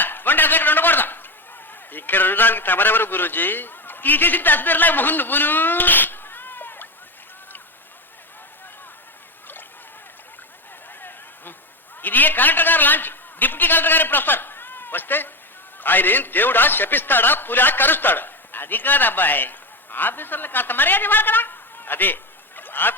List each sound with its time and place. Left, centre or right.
0.0 s a sound: left
1.9 s a man's voice: left
12.0 s a man's voice: left